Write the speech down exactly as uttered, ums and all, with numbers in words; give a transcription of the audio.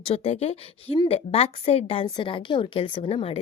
ಜೊತೆಗೆ ಹಿಂದೆ back side dancer ಆಗಿ ಅವರು ಕೆಲಸವನ್ನು ಮಾಡಿದ್ದಾರೆ.